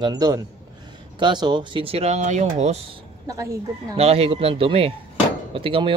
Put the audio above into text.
Hanggang doon. Kaso, sinsira nga yung hose, Nakahigop na. Nakahigop ng dumi. O tingnan mo.